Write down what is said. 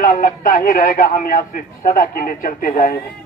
लगता ही रहेगा, हम यहाँ से सदा के लिए चलते जाएंगे।